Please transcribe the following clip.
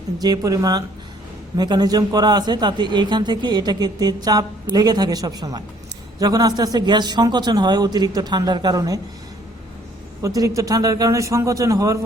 যে পরিমাণ মেকানিজম করা আছে তাতে এইখান থেকে এটাকে চাপ লেগে থাকে সব সময়। যখন আস্তে আস্তে গ্যাস সংকোচন হয় অতিরিক্ত ঠান্ডার কারণে সংকোচন হওয়ার।